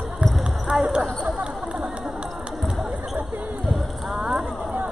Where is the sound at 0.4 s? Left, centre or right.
Centre.